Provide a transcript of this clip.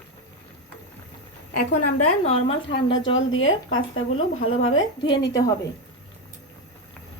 এখন আমরা নর্মাল ঠান্ডা জল দিয়ে পাস্তাগুলো ভালোভাবে ধুয়ে নিতে হবে।